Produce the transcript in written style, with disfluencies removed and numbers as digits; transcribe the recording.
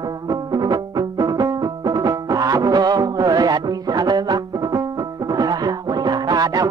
አቦ የአዲስ አበባ ወይ አራዳ።